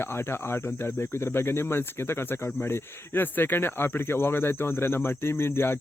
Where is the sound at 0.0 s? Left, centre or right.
Left.